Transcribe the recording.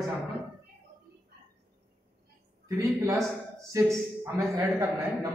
Example 3 + 6 हमें add करना है।